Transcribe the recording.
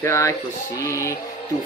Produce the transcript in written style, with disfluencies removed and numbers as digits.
Così tu.